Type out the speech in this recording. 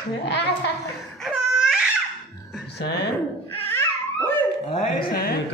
Hussain. Hussain.